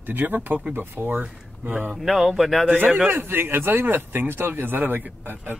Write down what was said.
Did you ever poke me before? No. No, but now that you have no Is that even a thing? Is that even a thing still? Is that like a